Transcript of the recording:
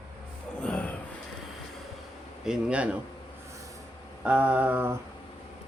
Ayun nga, no?